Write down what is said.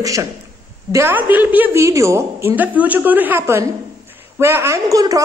There will be a video in the future going to happen where I'm going to talk.